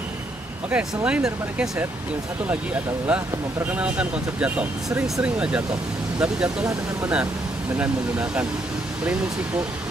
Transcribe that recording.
Oke, selain daripada keset, yang satu lagi adalah memperkenalkan konsep jatuh. Sering-seringlah jatuh, tapi jatuhlah dengan benar, dengan menggunakan pelindung siku.